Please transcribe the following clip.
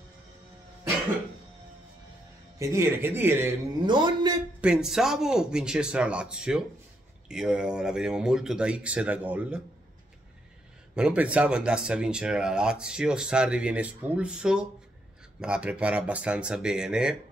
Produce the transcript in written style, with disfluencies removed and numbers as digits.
Che dire, non pensavo vincesse la Lazio. Io la vedevo molto da X e da gol, ma non pensavo andasse a vincere la Lazio. Sarri viene espulso, ma la prepara abbastanza bene.